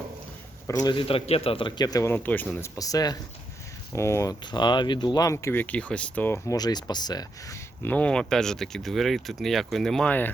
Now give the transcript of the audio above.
Прилетить ракета, від ракети воно точно не спасе. От. А від уламків якихось, то може і спасе. Ну, опять же таки, дверей тут ніякої немає.